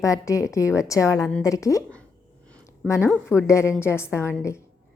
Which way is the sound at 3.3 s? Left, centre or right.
Centre.